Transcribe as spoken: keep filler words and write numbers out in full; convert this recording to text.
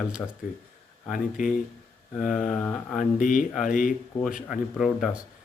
घालत असते आणि ते अंडी, अळी, कोश आणि प्रौढ डास.